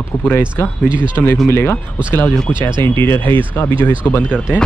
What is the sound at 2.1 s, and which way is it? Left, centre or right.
Speech, left.